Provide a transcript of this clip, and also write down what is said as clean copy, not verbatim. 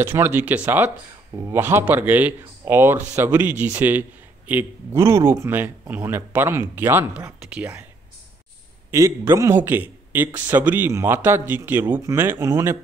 लक्ष्मण जी के साथ वहाँ पर गए और सबरी जी से एक गुरु रूप में उन्होंने परम ज्ञान प्राप्त किया है। एक ब्रह्म के एक सबरी माता जी के रूप में उन्होंने।